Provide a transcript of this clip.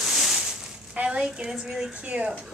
I like it. It's really cute.